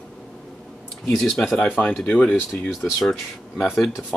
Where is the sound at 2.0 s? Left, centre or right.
Left.